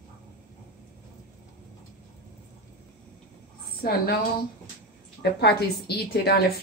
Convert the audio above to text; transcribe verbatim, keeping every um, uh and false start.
So now the pot is heated on the